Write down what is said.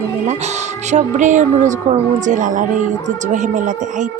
মেলা। সবরে অনুরোধ করবো যে লালার এই ঐতিহ্যবাহী মেলাতে।